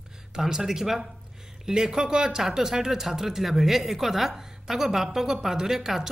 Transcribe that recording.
ତ ଆନ୍ସର୍ ଦେଖିବା। ଲେଖକ ଚାଟଶାଳୀର ଛାତ୍ର ଥିଲାବେଳେ ଏକଦା ତାଙ୍କ ବାପାଙ୍କ ପାଦରେ କାଚ।